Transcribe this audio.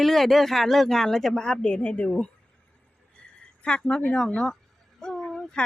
เรื่อยๆเด้อค่ะ เลิกงานแล้วจะมาอัปเดตให้ดู คักเนาะพี่น้องเนาะโอ้ยคัก